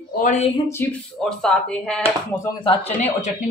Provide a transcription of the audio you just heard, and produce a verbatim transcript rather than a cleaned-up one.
और ये है चिप्स और साथ ये है समोसों के साथ चने और चटनी।